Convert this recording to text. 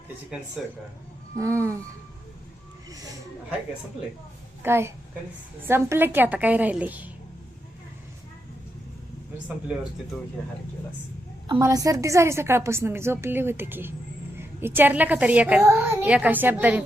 त्याची कणस का? हम्म. हाय का संपले? काय? कणस. संपलं की आता काय राहिले? बरं, संपल्यावरती तो हे हार केलास. मला सर्दी झाली सकाळपासून, मी झोपली होती की. विचारलं का तरी एका एका शब्दाने?